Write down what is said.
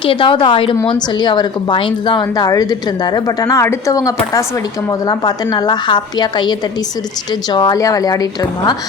ஏதாவது ஆயிடுமோன்னு சொல்லி அவருக்கு பயந்து தான் வந்து அழுதுட்டு இருந்தார். பட் ஆனால் அடுத்தவங்க பட்டாசு வெடிக்கும் போதெல்லாம் பார்த்து நல்லா ஹாப்பியாக கையை தட்டி சிரிச்சுட்டு ஜாலியாக விளையாடிட்டு இருந்தான்.